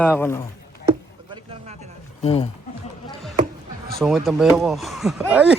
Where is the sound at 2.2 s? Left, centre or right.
Centre.